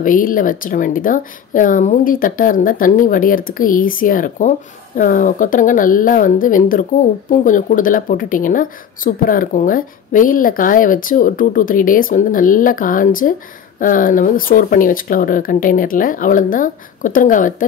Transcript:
வெயிலில் வச்சிட வேண்டிதான். மூங்கில் தட்டாக இருந்தால் தண்ணி வடியறதுக்கு ஈஸியாக இருக்கும். கொத்தரங்காய் நல்லா வந்து வெந்திருக்கும். உப்பும் கொஞ்சம் கூடுதலாக போட்டுட்டிங்கன்னா சூப்பராக இருக்குங்க. வெயிலில் காய வச்சு ஒரு 2 to 3 days வந்து நல்லா காஞ்சு நம்ம வந்து ஸ்டோர் பண்ணி வச்சுக்கலாம் ஒரு கண்டெய்னரில். அவ்வளோதான் கொத்தரங்காய் வத்தல்.